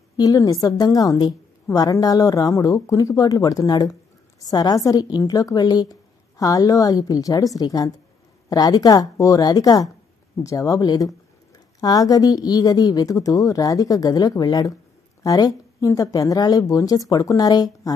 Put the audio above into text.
ఇల్లు నిశ్శబ్దంగా ఉంది. వరండాలో రాముడు కునికిపాట్లు పడుతున్నాడు. సరాసరి ఇంట్లోకి వెళ్లి హాల్లో ఆగి పిలిచాడు శ్రీకాంత్. రాధికా, ఓ రాధికా! జవాబు లేదు. ఆ గది ఈ గది వెతుకుతూ రాధిక గదిలోకి వెళ్ళాడు. అరే, ఇంత పెందరాళే భోంచేసి పడుకున్నారే.